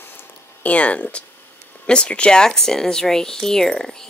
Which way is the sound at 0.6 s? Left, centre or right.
Left.